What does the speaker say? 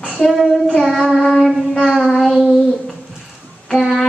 To the night.